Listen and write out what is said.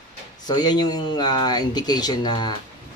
So yan yung indication na.